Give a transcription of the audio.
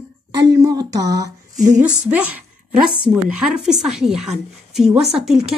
المعطاة ليصبح رسم الحرف صحيحا في وسط الكلمة.